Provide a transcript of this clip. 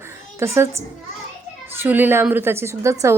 तसंच शिवलीला अमृताची सुद्धा चव.